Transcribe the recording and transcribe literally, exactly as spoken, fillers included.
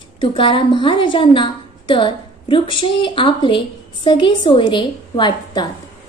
तुकाराम महाराजांना तर वृक्ष हे आपले सगळे सोयरे वाटतात.